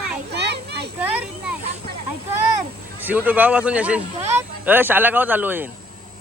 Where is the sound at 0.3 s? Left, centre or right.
Right.